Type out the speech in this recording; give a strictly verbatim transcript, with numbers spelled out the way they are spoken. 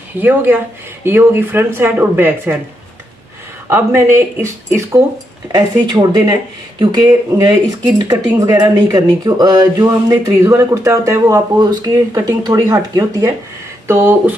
ये हो गया, ये होगी फ्रंट साइड और बैक साइड। अब मैंने इस इसको ऐसे ही छोड़ देना है क्योंकि इसकी कटिंग वगैरह नहीं करनी, क्यों जो हमने तरीज़ वाला कुर्ता होता है वो आप उसकी कटिंग थोड़ी हटके होती है, तो उस।